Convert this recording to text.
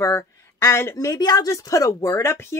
And maybe I'll just put a word up here.